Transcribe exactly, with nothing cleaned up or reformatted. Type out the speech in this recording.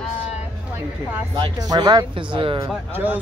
Like My wife is uh,